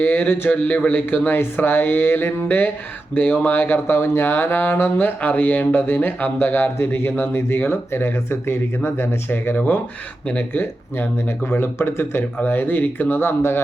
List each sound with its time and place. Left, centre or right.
0.0 s speech: left